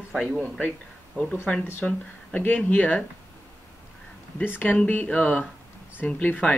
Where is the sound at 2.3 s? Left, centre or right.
Left.